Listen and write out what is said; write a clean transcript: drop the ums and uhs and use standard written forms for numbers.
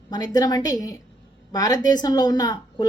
మన ఇద్దరం అంటే భారతదేశంలో ఉన్న కుల.